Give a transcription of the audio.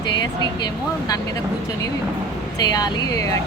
జయశ్రీకి ఏమో దాని మీద కూర్చొని చేయాలి.